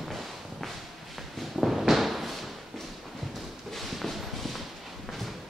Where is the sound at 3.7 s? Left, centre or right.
Centre.